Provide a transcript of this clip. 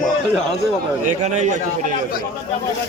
এখানেই একটু ফেটে গেছে।